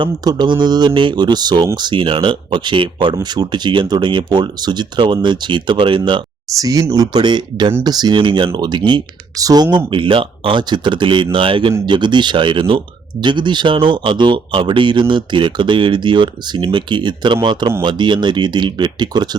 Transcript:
പടം തുടങ്ങുന്നത് തന്നെ ഒരു സോങ് സീനാണ്. പക്ഷേ പടം ഷൂട്ട് ചെയ്യാൻ തുടങ്ങിയപ്പോൾ സുചിത്ര വന്ന് ചീത്ത പറയുന്ന സീൻ ഉൾപ്പെടെ 2 സീനിൽ ഞാൻ ഒതുങ്ങി. സോങ്ങും ഇല്ല. ആ ചിത്രത്തിലെ നായകൻ ജഗദീഷ് ആയിരുന്നു. ജഗദീഷാണോ അതോ അവിടെയിരുന്ന് തിരക്കഥ എഴുതിയവർ സിനിമയ്ക്ക് ഇത്രമാത്രം മതി എന്ന രീതിയിൽ വെട്ടിക്കുറച്ച്.